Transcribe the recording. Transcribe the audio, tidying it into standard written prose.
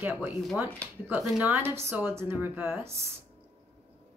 Get what you want. You've got the Nine of Swords in the reverse.